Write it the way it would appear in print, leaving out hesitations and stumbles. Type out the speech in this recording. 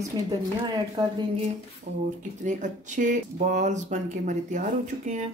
इसमें धनिया ऐड कर देंगे और कितने अच्छे बॉल्स बन के हमारे तैयार हो चुके हैं।